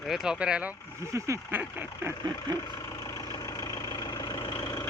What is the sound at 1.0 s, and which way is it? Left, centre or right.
Speech, right.